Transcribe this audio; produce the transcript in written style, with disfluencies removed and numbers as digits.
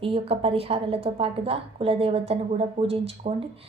ఈ యొక్క పరిహారాలతో పాటుగా కులదేవతను కూడా పూజించుకోండి.